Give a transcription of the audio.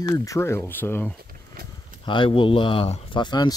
Weird trail, so I will, if I find